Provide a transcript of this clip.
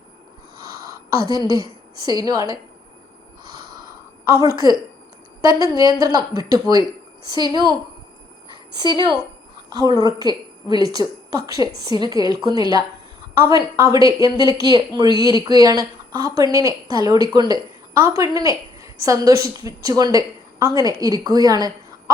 അതെന്റെ സിനു ആണ്. അവൾക്ക് തന്റെ നിയന്ത്രണം വിട്ടുപോയി. സിനു, സിനു, അവൾ ഉറക്കെ വിളിച്ചു. പക്ഷെ സിനു കേൾക്കുന്നില്ല. അവൻ അവിടെ എന്തിലൊക്കെയെ മുഴുകിയിരിക്കുകയാണ്. ആ പെണ്ണിനെ തലോടിക്കൊണ്ട്, ആ പെണ്ണിനെ സന്തോഷിപ്പിച്ചുകൊണ്ട് അങ്ങനെ ഇരിക്കുകയാണ്.